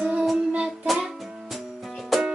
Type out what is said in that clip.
また。